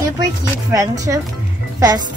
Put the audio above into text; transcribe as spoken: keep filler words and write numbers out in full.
Super cute Friendship Fest.